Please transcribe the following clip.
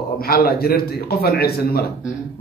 Maxaa la jareerta iyo qof aan ceyrsanin male.